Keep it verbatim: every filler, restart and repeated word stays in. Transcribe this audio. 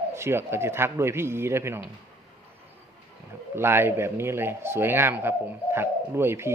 เชือกก็จะถักด้วย พี อี ได้พี่น้อง นะครับลายแบบนี้เลยสวยงามครับผมถักด้วย พี